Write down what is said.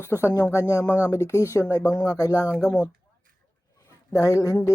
Tustusan yung kanyang mga medication na ibang mga kailangan gamot. Dahil hindi